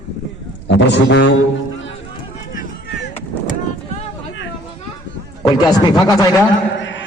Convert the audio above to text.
আবার শুভ গোলকে আসবে, ফাঁকা জায়গা।